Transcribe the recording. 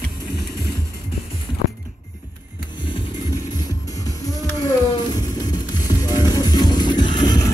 Sorry, I wasn't.